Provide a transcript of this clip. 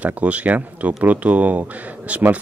700, το πρώτο smartphone.